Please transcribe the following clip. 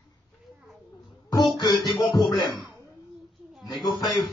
Pou ke te gon pwoblèm, nèg yo fè.